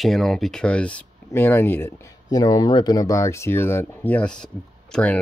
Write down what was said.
Channel because, man, I need it. You know, I'm ripping a box here that, yes, granted,